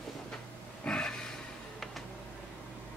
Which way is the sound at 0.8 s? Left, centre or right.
Centre.